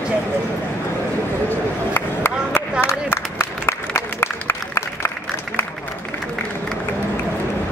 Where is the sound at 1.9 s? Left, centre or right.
Left.